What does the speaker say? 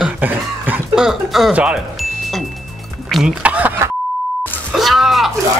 Sådan.